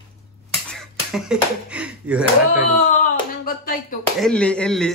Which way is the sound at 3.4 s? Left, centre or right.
Left.